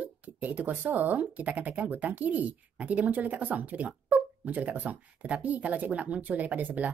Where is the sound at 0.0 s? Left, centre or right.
Centre.